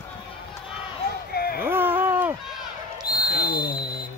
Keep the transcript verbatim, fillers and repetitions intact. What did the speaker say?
Ah!